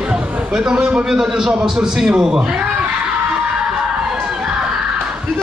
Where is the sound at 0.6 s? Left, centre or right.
Centre.